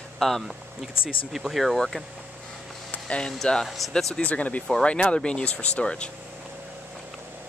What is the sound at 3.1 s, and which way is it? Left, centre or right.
Speech, centre.